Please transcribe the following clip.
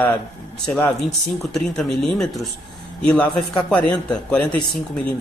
sei lá, 25, 30 milímetros, e lá vai ficar 40, 45 milímetros.